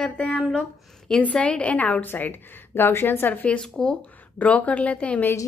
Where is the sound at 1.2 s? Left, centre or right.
Left.